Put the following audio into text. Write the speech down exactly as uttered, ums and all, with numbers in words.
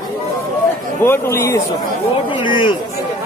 Gordo liso. Gordo liso.